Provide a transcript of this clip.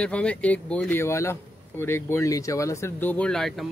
सिर्फ हमें एक बोल्ट ये वाला और एक बोल्ट नीचे वाला, सिर्फ दो बोल्ट 8 नंबर।